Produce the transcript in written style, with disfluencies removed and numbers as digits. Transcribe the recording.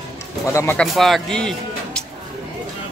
Pada makan pagi.